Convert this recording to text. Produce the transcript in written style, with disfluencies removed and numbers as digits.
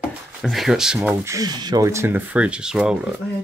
And we got some old shite in the fridge as well, look.